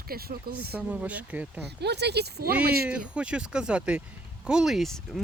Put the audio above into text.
Що колись Саме буде. важке, так. Може, це якісь формочки. І хочу сказати, колись.